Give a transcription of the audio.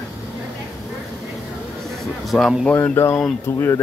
So I'm going down to where